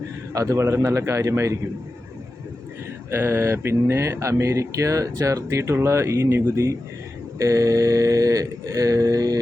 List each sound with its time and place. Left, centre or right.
0.3 s speech: right
3.1 s speech: right